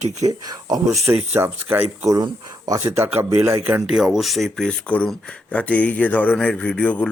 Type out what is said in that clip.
অবশ্যই সাবস্ক্রাইব করুন, পাশে থাকা বেল আইকনটি অবশ্যই প্রেস করুন, যাতে এই যে ধরনের ভিডিওগুলো।